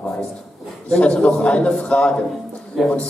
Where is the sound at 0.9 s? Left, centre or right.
Centre.